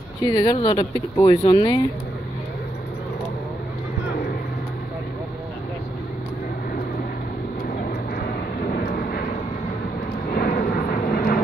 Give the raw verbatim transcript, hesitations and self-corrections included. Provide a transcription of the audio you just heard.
Gee, they got a lot of big boys on there.